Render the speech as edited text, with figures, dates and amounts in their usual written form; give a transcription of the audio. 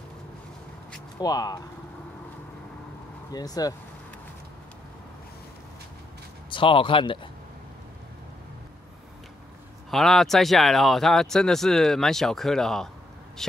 哇，颜色超好看的。好啦，摘下来了哈，它真的是蛮小颗的哈。小。